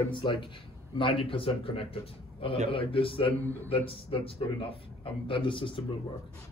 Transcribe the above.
It's like 90% connected, like this, then that's good enough. Then the system will work.